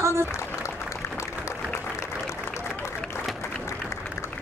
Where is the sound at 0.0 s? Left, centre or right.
Right.